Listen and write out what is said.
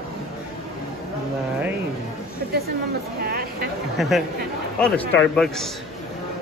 Nice. Put this in Mama's cat. Oh, the Starbucks.